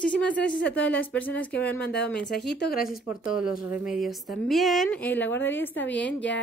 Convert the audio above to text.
Muchísimas gracias a todas las personas que me han mandado mensajito. Gracias por todos los remedios también. La guardería está bien, ya.